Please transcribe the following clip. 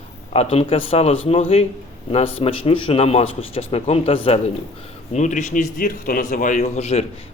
А тонке сало з ноги на смачнющу намазку з часником та зеленню. Внутрішній здір, хто називає його жир,